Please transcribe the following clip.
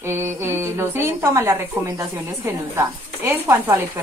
Los síntomas, las recomendaciones que nos dan en cuanto a la hipertensión.